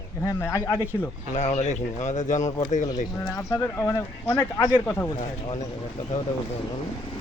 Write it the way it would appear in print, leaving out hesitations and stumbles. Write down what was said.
এখানে নাই, আগে ছিল? না, আমরা দেখিনি, আমাদের জন্মের পর থেকে এগুলো দেখি। মানে আপনাদের মানে অনেক আগের কথা বলছি। হ্যাঁ, অনেক কথা ওটা বলতে পারবো না।